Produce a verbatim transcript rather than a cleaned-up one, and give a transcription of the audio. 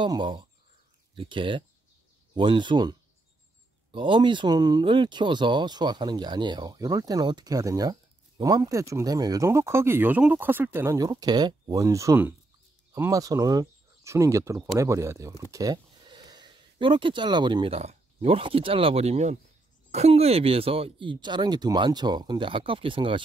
뭐 이렇게 원순, 어미순을 키워서 수확하는 게 아니에요. 이럴 때는 어떻게 해야 되냐? 요맘때쯤 되면 요 정도 크기, 요 정도 컸을 때는 요렇게 원순, 엄마 순을 주님 곁으로 보내버려야 돼요. 이렇게 요렇게 잘라버립니다. 요렇게 잘라버리면 큰 거에 비해서 이 자른 게 더 많죠. 근데 아깝게 생각하시면